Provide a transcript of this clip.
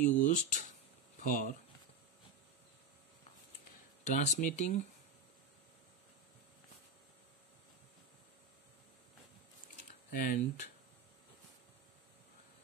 Used for transmitting and